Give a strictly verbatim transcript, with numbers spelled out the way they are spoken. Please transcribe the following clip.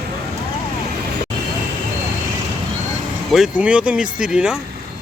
ওই তুমিও তো মিস্ত্রি না?